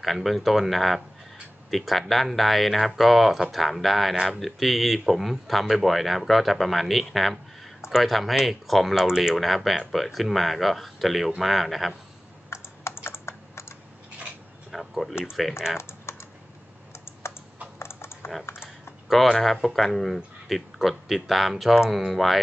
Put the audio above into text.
กันเบื้องต้นนะครับ ติดขัดด้านใดนะครับ ก็สอบถามได้นะครับ ที่ผมทำบ่อยๆนะครับ ก็จะประมาณนี้นะครับ ก็ทำให้คอมเราเร็วนะครับแบบเปิดขึ้นมาก็จะเร็วมากนะครับ กด refresh นะครับ ก็นะครับพบกันกดติดตามช่องไว้